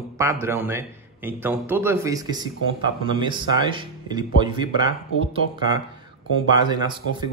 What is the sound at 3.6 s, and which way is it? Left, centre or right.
Speech, centre.